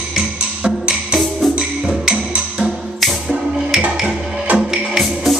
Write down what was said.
(no speech)